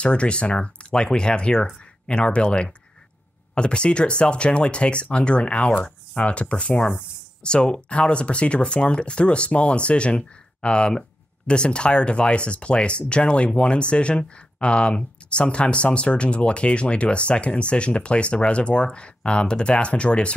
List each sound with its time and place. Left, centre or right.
0.0 s speech: left